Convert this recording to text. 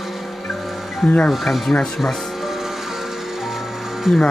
似合う感じがします。今。